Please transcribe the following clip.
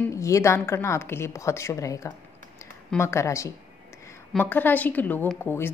ये दान करना आपके लिए बहुत शुभ रहेगा। मकर राशि। मकर राशि के लोगों को इस